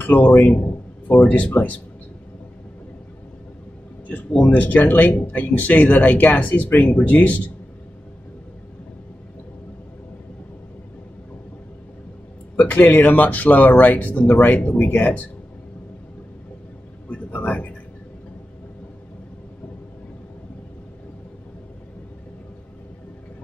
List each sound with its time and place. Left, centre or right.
0.0 s speech: left
4.4 s speech: left
12.5 s speech: left
17.1 s a sound: left